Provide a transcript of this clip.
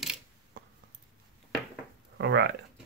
All right.